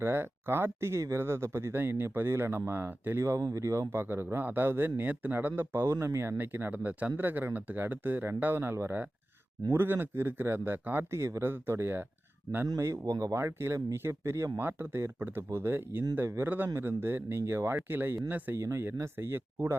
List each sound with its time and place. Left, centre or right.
0.0 s speech: right
3.2 s speech: right
5.9 s speech: right
11.1 s speech: right
12.8 s speech: right
13.3 s speech: right
14.6 s speech: right
18.5 s speech: right
19.1 s speech: right